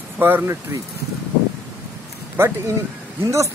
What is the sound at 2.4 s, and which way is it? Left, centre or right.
Speech, right.